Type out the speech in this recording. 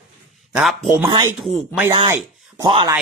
นะครับผมให้ถูกไม่ได้เพราะอะไร